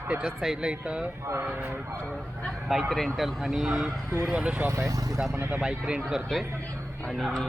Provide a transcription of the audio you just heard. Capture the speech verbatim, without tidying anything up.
त्याच्याच साईडला इथं बाईक रेंटल आणि टूरवालं शॉप आहे. तिथं आपण आता बाईक रेंट करतोय आणि.